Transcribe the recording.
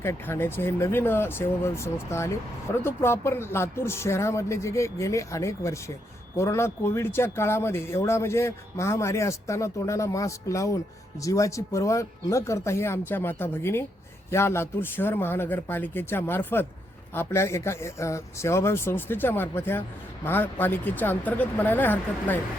काय ठाण्याचे हे नवीन सेवाभावी संस्था आली, परंतु प्रॉपर लातूर शहरामधले जे काही गेले अनेक वर्षे कोरोना कोविडच्या काळामध्ये एवढा म्हणजे महामारी असताना तोंडाला मास्क लावून जीवाची पर्वा न करता हे आमच्या माता भगिनी या लातूर शहर महानगरपालिकेच्या मार्फत आपल्या एका सेवाभावी संस्थेच्या मार्फत ह्या महापालिकेच्या अंतर्गत म्हणायला हरकत नाही.